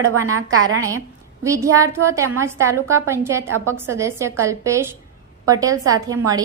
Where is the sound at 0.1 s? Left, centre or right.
Right.